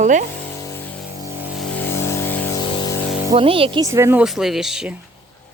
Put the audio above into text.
Але вони якісь виносливіші.